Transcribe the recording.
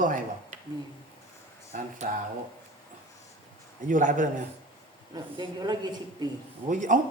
ให้บ่ แม่น หลานสาว อายุหลายปานใดแม่ อายุเรา 20 ปี โอ้ย เอ้า